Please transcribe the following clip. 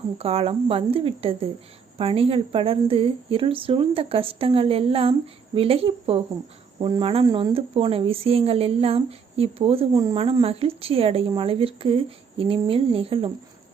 காலம் வந்துவிட்டது. பனிகள் படர்ந்து இருள் சூழ்ந்த கஷ்டங்கள் எல்லாம் விலகி போகும். உன் மனம் நொந்து போன விஷயங்கள் எல்லாம் இப்போது உன் மனம் மகிழ்ச்சி அடையும் அளவிற்கு இனிமேல் நிகழும்.